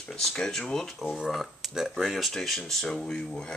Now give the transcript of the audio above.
Been scheduled over on that radio station, so we will have.